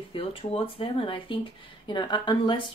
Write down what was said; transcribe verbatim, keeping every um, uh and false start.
feel towards them. And I think, you know, unless